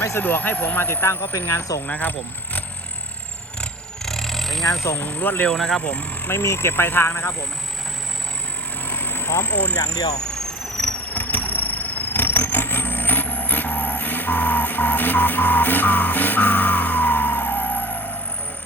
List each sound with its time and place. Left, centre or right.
0.2 s speech: left
1.4 s speech: left
1.9 s speech: left
3.6 s a sound: centre
4.9 s speech: left
5.5 s speech: centre
5.8 s speech: left
6.4 s speech: left
8.9 s vehicle: left
9.5 s speech: left
10.3 s vehicle: centre
11.1 s vehicle: left